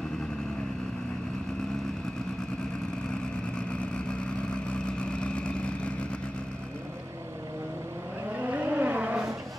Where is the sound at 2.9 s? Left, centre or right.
Centre.